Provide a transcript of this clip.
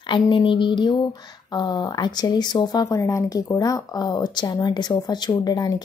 And నేను ఈ video actually sofa కొనడానికి కూడా వచ్చాను, అంటే సోఫా చూడడానికి.